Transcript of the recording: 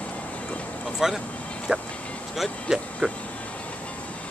Go further? Yep. It's good? Yeah, good.